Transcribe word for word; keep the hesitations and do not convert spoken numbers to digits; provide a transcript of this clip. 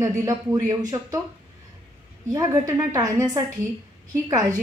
नदीला पूर येऊ शकतो. या घटना टाळण्यासाठी ही काळजी.